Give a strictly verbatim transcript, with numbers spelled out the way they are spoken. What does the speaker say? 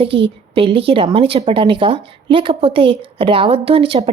పెళ్ళికి రమ్మని చెప్పడానికా, లేకపోతే రావద్దు అని చెప్ప?